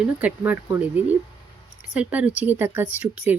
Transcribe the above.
Cut ಮಾಡ್ಕೊಂಡಿದ್ದೀನಿ. ಸ್ವಲ್ಪ ರುಚಿಗೆ ತಕ್ಕಷ್ಟು ಉಪ್ಪು.